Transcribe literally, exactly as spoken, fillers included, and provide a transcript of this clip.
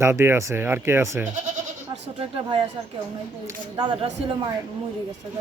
দাদি আছে, আর কে আছে? আর ছোট একটা ভাই আছে, আর কেউ নাই পরিবারে। দাদাটা ছিল, মা মরে গেছে।